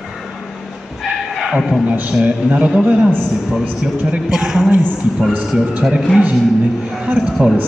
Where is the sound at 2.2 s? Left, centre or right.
Right.